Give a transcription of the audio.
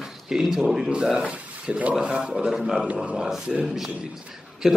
که این تئوری رو در کتاب هفت عادت مردمان مؤثر می‌شه دید. کتاب.